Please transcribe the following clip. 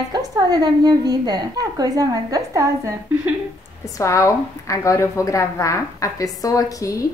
Gostosa da minha vida. É a coisa mais gostosa. Pessoal, agora eu vou gravar a pessoa aqui.